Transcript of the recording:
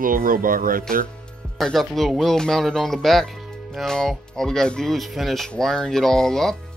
Little robot right there. I got the little wheel mounted on the back. Now all we got to do is finish wiring it all up.